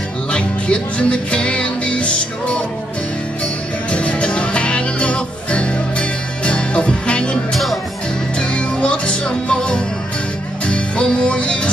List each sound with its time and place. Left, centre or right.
0.3 s music: left
3.9 s music: left
7.5 s music: centre
8.4 s music: left